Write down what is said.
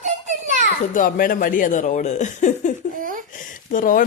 സ്വന്തം അമ്മയുടെ മടിയാ റോഡ്. ഇത് റോഡ്.